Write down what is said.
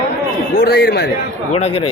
గూడదగిరి మాది. గుణగిరి.